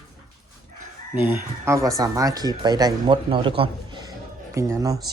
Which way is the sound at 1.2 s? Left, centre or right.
Centre.